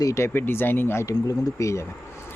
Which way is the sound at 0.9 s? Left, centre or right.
Left.